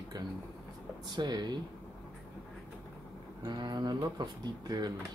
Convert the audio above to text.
You can say, and a lot of detail.